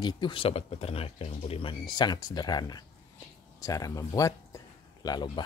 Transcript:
Gitu sobat peternak yang budiman, sangat sederhana cara membuat, lalu.